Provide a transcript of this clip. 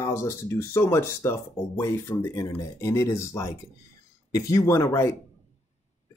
Allows us to do so much stuff away from the internet. And it is like, if you want to write